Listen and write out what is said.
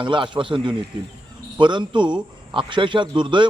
चांगलं आश्वासन देऊन येतील, परंतु अक्षरशः दुर्दैव.